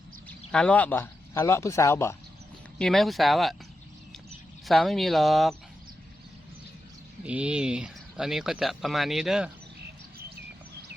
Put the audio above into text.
หาเลาะบ่หาเลาะผู้สาวบ่ มีไหมผู้สาวอะ สาวไม่มีหรอก นี่ ตอนนี้ก็จะประมาณนี้เด้อ